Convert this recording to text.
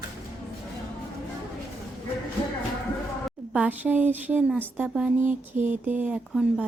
বাসায় এসে নাস্তা বানিয়ে খেয়ে দিয়ে এখন।